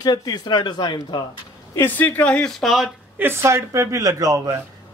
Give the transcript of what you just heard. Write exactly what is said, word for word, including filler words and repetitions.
तीसरा डिजाइन था, इसी का ही स्टार्च इस साइड पे भी लगा हुआ है।